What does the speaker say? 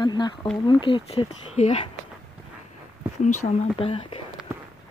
Und nach oben geht's jetzt hier zum Sommerberg.